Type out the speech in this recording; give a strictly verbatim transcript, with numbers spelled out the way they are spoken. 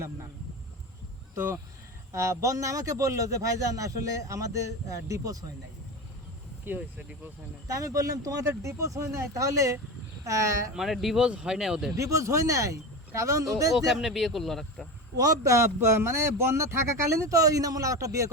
না। তো আহ, বন্যা আমাকে বললো যে ভাইজান আসলে আমাদের ডিভোর্স হয় নাই। কি হয়েছে? ডিভোর্স হয় না? তা আমি বললাম তোমাদের ডিভোর্স হয় নাই তাহলে মানে ডিভোর্স হয় না ওদের? ডিভোর্স হয় নাই কারণ ওদের যে- ও- ও কেমনে বিয়ে করলো আরেকটা? ও আহ, ব- মানে বন্যা থাকাকালীনই তো ইনামুল একটা বিয়ে।